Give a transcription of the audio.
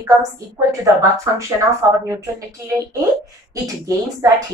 Becomes equal to the work function of our neutral material A. It gains that